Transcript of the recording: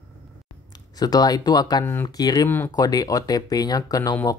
Setelah itu akan kirim kode OTP-nya ke nomor.